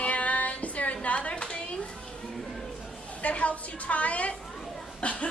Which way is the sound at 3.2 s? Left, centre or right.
Left.